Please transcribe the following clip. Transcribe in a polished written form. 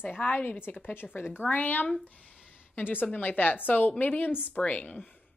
Say hi, maybe take a picture for the gram and do something like that. So maybe in spring.